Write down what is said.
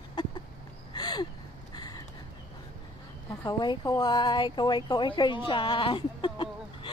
Oh, kaway, kaway, kaway, kaway kayo dyan.